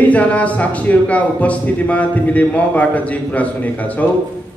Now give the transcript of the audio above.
दुईजना साक्षीहरूका उपस्थितिमा तिमीले मबाट जे कुरा सुनेका छौ।